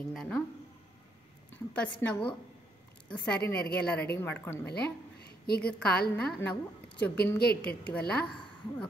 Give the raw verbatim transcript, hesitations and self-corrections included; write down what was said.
ಈಗ ನಾನು ಫಸ್ಟ್ ನಾವು ಸ್ಯಾರಿ ನೆರಿಗೆ ಎಲ್ಲ ರೆಡಿ ಮಾಡ್ಕೊಂಡ್ಮೇಲೆ ಈಗ ಕಾಲನ್ನ ನಾವು ಚ ಬಿಂದಿಗೆ ಇಟ್ಟಿರ್ತೀವಲ್ಲ.